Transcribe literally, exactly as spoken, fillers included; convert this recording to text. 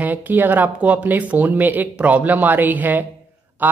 कि अगर आपको अपने फ़ोन में एक प्रॉब्लम आ रही है।